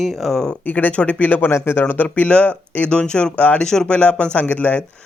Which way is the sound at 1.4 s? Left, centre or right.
Left.